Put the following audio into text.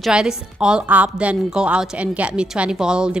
Dry this all up, then go out and get me 20 volt.